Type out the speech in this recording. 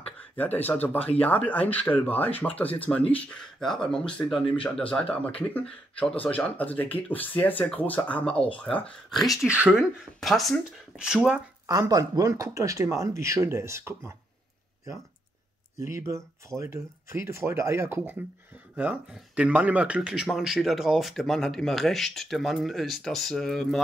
Ja, der ist also variabel einstellbar. Ich mache das jetzt mal nicht, ja, weil man muss den dann nämlich an der Seite einmal knicken. Schaut das euch an. Also der geht auf sehr, sehr große Arme auch. Ja. Richtig schön, passend zur Armbanduhr. Und guckt euch den mal an, wie schön der ist. Guck mal. Ja. Liebe, Freude, Friede, Freude, Eierkuchen. Ja. Den Mann immer glücklich machen steht da drauf. Der Mann hat immer recht. Der Mann ist das.